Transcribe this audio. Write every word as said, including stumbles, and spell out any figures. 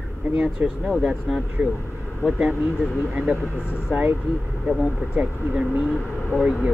And the answer is no, that's not true. What that means is we end up with a society that won't protect either me or you.